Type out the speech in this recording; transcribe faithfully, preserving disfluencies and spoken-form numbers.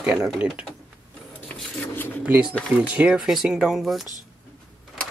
Scanner lid. Place the page here facing downwards.